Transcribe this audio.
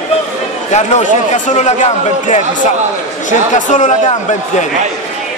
Carlo, cerca solo la gamba in piedi, cerca solo la gamba in piedi.